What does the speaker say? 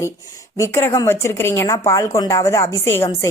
விக்கிரகம் வச்சிருக்கிறீங்கன்னா பால் கொண்டாவது அபிஷேகம்.